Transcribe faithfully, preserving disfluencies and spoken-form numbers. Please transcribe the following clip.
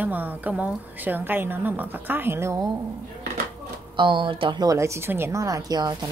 Mà có món sơn cây nó nó mà có cá hàng luôn. Ờ, cho lùa lại chỉ cho nhện nó là cho.